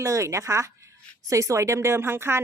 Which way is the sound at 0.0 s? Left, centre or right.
Right.